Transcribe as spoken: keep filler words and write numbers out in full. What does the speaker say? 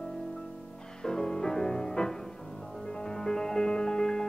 (no speech)